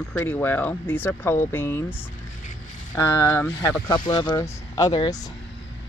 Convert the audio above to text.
Pretty well. These are pole beans. Have a couple of others.